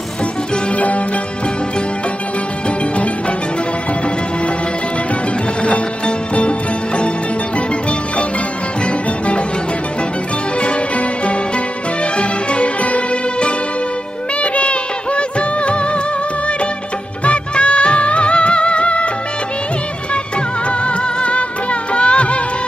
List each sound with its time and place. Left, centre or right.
0.7 s music: left
5.6 s music: left
8.8 s music: left
10.6 s music: left
14.4 s music of bollywood: left
17.2 s music: left
20.8 s music: left